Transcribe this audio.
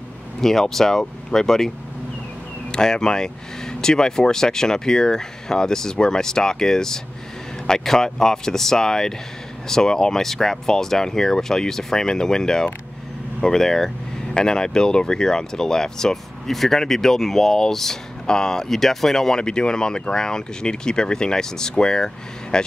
He helps out, right, buddy? I have my 2x4 section up here. This is where my stock is. I cut off to the side so all my scrap falls down here, which I'll use to frame in the window over there. And then I build over here onto the left. So if you're going to be building walls, you definitely don't want to be doing them on the ground because you need to keep everything nice and square. As